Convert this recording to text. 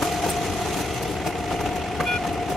(no speech)